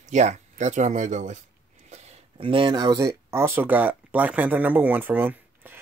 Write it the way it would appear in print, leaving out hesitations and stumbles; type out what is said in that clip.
Yeah, that's what I'm going to go with. And then I also got Black Panther number 1 from him.